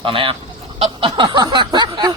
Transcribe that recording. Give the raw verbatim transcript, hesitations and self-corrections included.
ตอนไหนอ่ะ